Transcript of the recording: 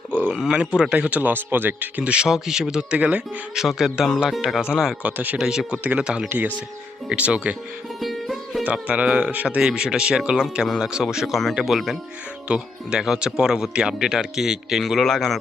মানে পুরোটাই হচ্ছে লস প্রজেক্ট। কিন্তু শখ হিসেবে ধরতে গেলে শখের দাম লাখ টাকা আছে না কথা, সেটা হিসেব করতে গেলে তাহলে ঠিক আছে, it's okay. তো আপনারা সাথে এই বিষয়টা শেয়ার করলাম, কেমন লাগছে অবশ্যই কমেন্টে বলবেন। তো দেখা হচ্ছে পরবর্তী আপডেট আর কি এই ট্রেনগুলো লাগানোর।